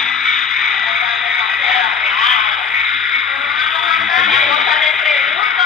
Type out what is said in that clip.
Cosa le pregunto.